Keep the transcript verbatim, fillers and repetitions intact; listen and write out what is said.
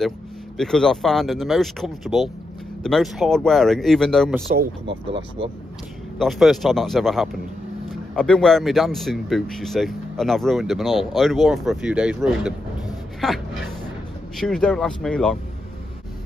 Because I find them the most comfortable, the most hard wearing, even though my sole come off the last one. That's the first time that's ever happened. I've been wearing my dancing boots, you see, and I've ruined them and all. I only wore them for a few days, ruined them. Shoes don't last me long.